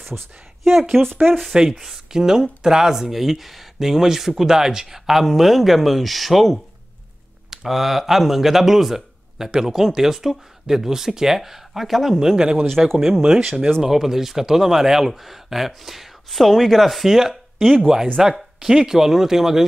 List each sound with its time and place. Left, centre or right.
0.1 s speech: right
0.7 s speech: centre
1.4 s speech: centre
12.6 s speech: centre
13.2 s speech: centre
18.2 s speech: centre